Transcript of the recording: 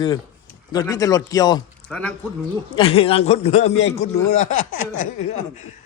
รถมีแต่รถเกี่ยว แล้วนั่งคุดหนู นางคุดหนูเมียคุดหนูนะ